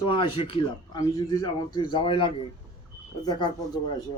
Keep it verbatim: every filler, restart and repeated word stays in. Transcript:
তোমার এসে কী লাভ? আমি যদি আমার তো যাওয়াই লাগে, দেখার পর যখন এসে।